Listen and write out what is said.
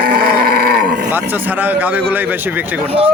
বাচ্চা ছাড়া গাভীগুলাই বেশি বিক্রি করতেছে।